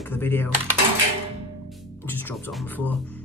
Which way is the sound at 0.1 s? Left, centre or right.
Left.